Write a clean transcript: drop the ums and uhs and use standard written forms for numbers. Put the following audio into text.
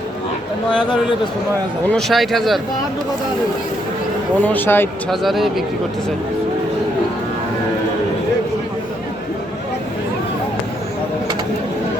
9,000 হইলে বেচবো, 9,000। 59,000, 59,000-এ বিক্রি করতে চাই।